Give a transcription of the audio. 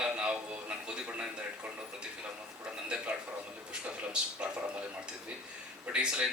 ನಾವು ನನ್ನ ಗೋಧಿ ಬಣ್ಣದಿಂದ ಇಟ್ಕೊಂಡು ಪ್ರತಿ ಫಿಲಮನ್ನು ಕೂಡ ನಂದೇ ಪ್ಲಾಟ್ಫಾರ್ಮಲ್ಲಿ, ಪುಷ್ಪ ಫಿಲಮ್ಸ್ ಪ್ಲಾಟ್ಫಾರ್ಮಲ್ಲಿ ಮಾಡ್ತಿದ್ವಿ. ಬಟ್ ಈ ಸಲ.